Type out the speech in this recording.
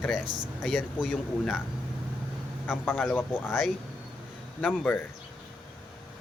3. Ayan po yung una. Ang pangalawa po ay number.